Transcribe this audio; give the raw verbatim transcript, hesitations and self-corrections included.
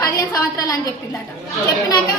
పదిహేను సంవత్సరాలు అని చెప్పిందట. చెప్పినాక.